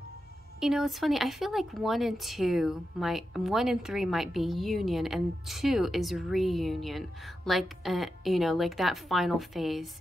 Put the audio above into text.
You know, it's funny. I feel like 1 and 3 might be union, and 2 is reunion. Like, you know, like that final phase.